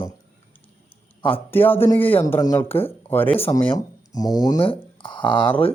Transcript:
അത്യാധുനിക യന്ത്രങ്ങൾക്ക് ഒരേ സമയം 3, 6.